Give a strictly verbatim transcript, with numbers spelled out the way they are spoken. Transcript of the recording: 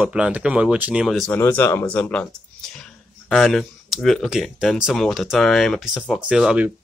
Plant. I can't remember which name of this one. No, it's an Amazon plant. And okay, then some water thyme, a piece of foxtail. I'll be.